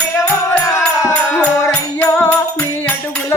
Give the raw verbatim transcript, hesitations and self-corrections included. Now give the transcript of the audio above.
ఓరయ్యో నీ అడుగుల.